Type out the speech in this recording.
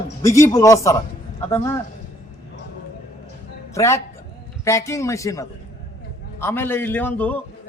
ಬಿಗಿಗೊಳಿಸ್ತಾರೆ. ಅದನ್ನು track packing machine ಅದು. ಆಮೇಲೆ ಇಲ್ಲಿ ಒಂದು.